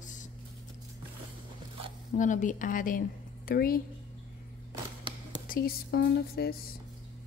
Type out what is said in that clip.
I'm gonna be adding 3 teaspoons of this.